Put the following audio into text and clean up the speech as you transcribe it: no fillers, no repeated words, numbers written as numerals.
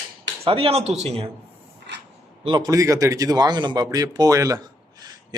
சரியான தூசிங்க, நல்லா புழுதி காற்று அடிக்குது. வாங்க நம்ம அப்படியே போகல.